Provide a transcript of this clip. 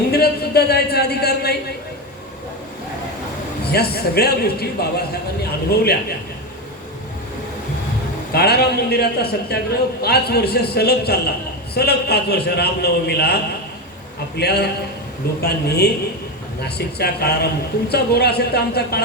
मंदिरात सुद्धा जायचा अधिकार नाही. या सगळ्या गोष्टी बाबासाहेबांनी अनुभवल्या. काळाराम मंदिराचा सत्याग्रह 5 वर्ष सलग चालला. सलग 5 वर्ष रामनवमीला आपल्या लोकांनी नाशिकच्या काळाराम, तुमचा गोरा असेल तर आमचा काळा.